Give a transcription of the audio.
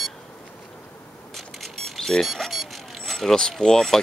See, it'll spool up like